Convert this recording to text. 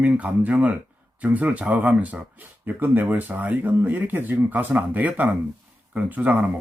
감정을 정서를 자극하면서 여권 내부에서 아, 이건 이렇게 지금 가서는 안 되겠다는 그런 주장하는.